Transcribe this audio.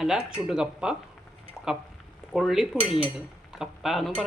നല്ല ചുടുകപ്പ, കൊള്ളി പുഴുങ്ങിയത്, കപ്പ എന്ന്.